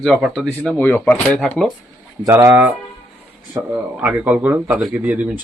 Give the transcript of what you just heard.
যে অফারটা দিয়েছিলাম ওই অফারটাই থাকলো। যারা আগে কল করেন তাদেরকে দিয়ে দিবেন।